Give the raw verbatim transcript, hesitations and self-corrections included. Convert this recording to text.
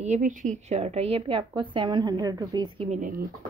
ये भी ठीक शर्ट है, ये भी आपको seven hundred rupees की मिलेगी।